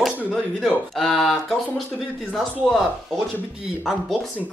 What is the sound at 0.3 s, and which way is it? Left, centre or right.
Speech, centre.